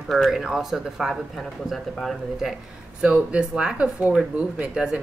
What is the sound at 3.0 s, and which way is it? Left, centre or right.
Speech, centre.